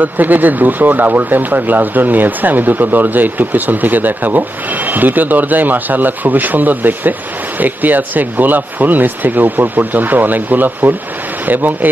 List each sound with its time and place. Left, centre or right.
0.0 s speech: right